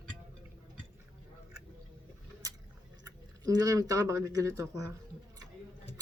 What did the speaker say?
Hindi kayo magtaka bakit ganito ako ha.